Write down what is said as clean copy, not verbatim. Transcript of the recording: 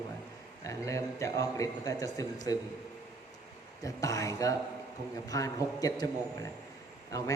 นะเริ่มจะออกฤทธิ์มันก็จะซึมซึม จะตายก็คงจะผ่าน6-7 ชั่วโมงไปแล้วเอาไหม